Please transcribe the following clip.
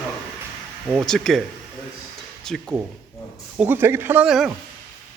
오, 집게. 찍고. 오, 그럼 되게 편하네요.